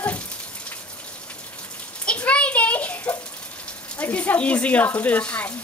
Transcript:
It's raining! I just have easing off a bit.